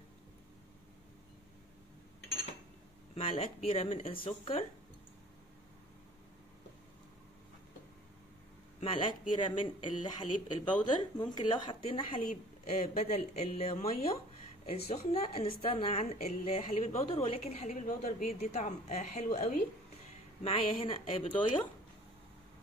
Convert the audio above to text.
معلقه كبيرة من السكر، معلقه كبيرة من الحليب البودر. ممكن لو حطينا حليب بدل المية السخنة نستغنى عن الحليب البودر، ولكن الحليب البودر بيدي طعم حلو قوي. معايا هنا بيضايه.